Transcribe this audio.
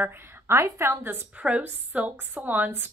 I found this Pro Silk Salon.